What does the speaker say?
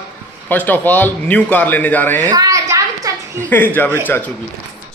First of all new car लेने जा रहे हैं जावेद चाचू की।